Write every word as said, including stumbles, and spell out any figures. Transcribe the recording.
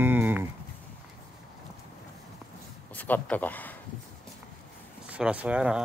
うん、遅かったか。そらそうやな。